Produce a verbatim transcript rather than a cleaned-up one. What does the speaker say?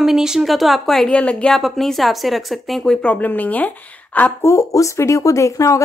Combination का तो आपको आइडिया लग गया, आप अपने हिसाब से रख सकते हैं, कोई प्रॉब्लम नहीं है। आपको उस वीडियो को देखना होगा।